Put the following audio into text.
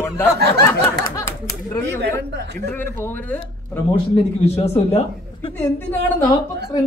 ഇന്റർവ്യൂവിന് പോകരുത്, പ്രൊമോഷനിൽ എനിക്ക് വിശ്വാസമില്ല. പിന്നെ എന്തിനാണ് 42?